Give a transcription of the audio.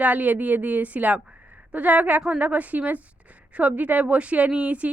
জ্বালিয়ে দিয়ে দিয়েছিলাম। তো যাই হোক, এখন দেখো শিমের সবজিটাই বসিয়ে নিয়েছি।